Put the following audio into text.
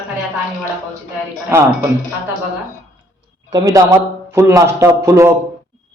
प्रकारे आता आम्ही वडापावची तयारी करायला. पण आता बघा. कमी दामात फुल नाश्ता, फुल.